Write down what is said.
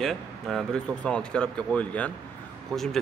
196 korobka qo'yilgan. Qo'shimcha.